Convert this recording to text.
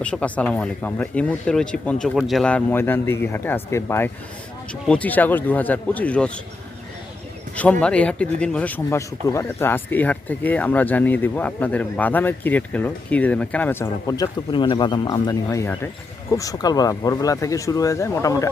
দর্শক আসসালামু আলাইকুম। আমরা এই মুহূর্তে রয়েছি পঞ্চগড় জেলার ময়দানদিঘি হাটে। আজকে 25 আগস্ট 2025 রোজ সোমবার। এই হাটটি দুই দিন বসে, সোমবার শুক্রবার। তো আজকে এই হাট থেকে আমরা জানিয়ে দেব আপনাদের বাদামের কী রেট গেল, কী কেনা বেচা হলো। পর্যাপ্ত পরিমাণে বাদাম আমদানি হয় এই হাটে। খুব সকালবেলা ভোরবেলা থেকে শুরু হয়ে যায়, মোটামুটি।